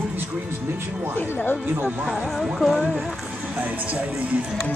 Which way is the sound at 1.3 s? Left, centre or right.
Left.